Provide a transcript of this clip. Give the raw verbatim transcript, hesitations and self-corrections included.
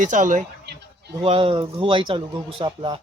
चालू आहे, गहू गहू आहे चालू, गहू भुसा आपला.